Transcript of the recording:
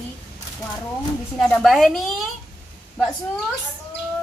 Warung di sini ada Mbak Heni, Mbak Sus.